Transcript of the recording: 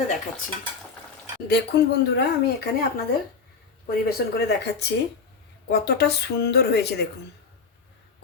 দেখাচ্ছি। দেখুন বন্ধুরা, আমি এখানে আপনাদের পরিবেশন করে দেখাচ্ছি কতটা সুন্দর হয়েছে দেখুন।